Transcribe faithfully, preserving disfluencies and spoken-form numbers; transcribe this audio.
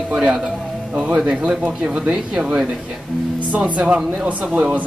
Порядок. Видих, глибокі вдихи, видихи. Сонце вам не особливо.